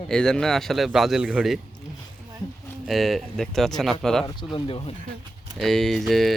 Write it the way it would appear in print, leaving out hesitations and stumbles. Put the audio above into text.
এই জন্য আসলে ব্রাজিল ঘড়ি। দেখতে পাচ্ছেন আপনারা, এই যে।